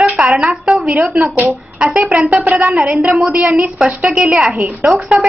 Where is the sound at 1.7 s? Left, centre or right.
Centre.